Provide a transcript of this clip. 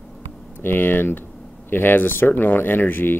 And it has a certain amount of energy.